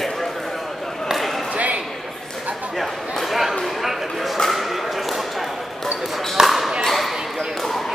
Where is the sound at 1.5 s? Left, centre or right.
Right.